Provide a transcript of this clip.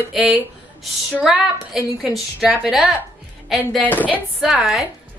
A strap, and you can strap it up, and then inside